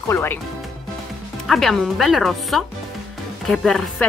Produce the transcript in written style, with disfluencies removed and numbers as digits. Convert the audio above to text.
Colori. Abbiamo un bel rosso che è perfetto.